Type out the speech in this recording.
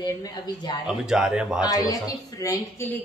देर में अभी जा रहे हैं बाहर थोड़ा सा। की फ्रेंड के लिए।